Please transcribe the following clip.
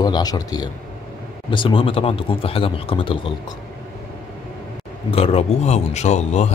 ل10 أيام، بس المهم طبعا تكون في حاجة محكمة الغلق. جربوها وإن شاء الله.